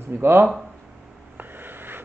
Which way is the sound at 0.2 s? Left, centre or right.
Right.